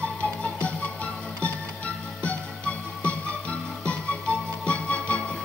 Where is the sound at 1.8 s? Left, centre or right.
Left.